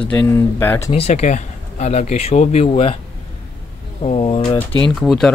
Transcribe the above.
दिन बैठ नहीं सके, हालांकि शो भी हुआ है। और 3 कबूतर।